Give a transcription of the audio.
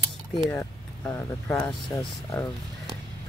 Speed up the process of